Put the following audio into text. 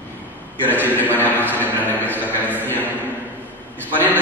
E ora ci prepariamo a celebrare questa Eucaristia, disponendo.